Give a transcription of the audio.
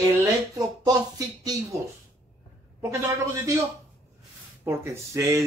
Electropositivos. ¿Por qué son electropositivos? Porque se